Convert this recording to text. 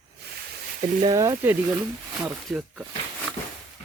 എല്ലാ ചെടികളും മറിച്ച് വെക്കാം.